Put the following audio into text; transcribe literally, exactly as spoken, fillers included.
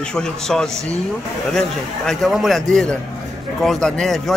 Deixou a gente sozinho. Tá vendo, gente? Aí tá uma molhadeira por causa da neve.